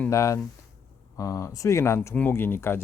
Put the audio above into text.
수익이 난 종목이니까.